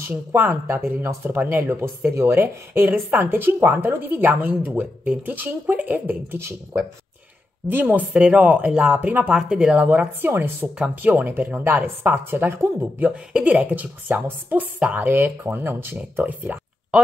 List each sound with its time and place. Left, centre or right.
0.1 s speech: right
7.6 s speech: right
9.8 s speech: right